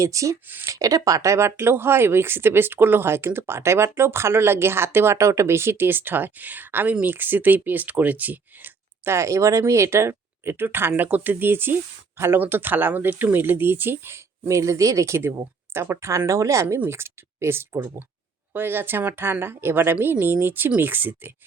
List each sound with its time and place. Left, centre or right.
0.0 s speech: right
9.1 s speech: right